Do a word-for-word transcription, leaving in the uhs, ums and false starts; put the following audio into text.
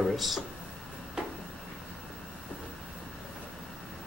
Service.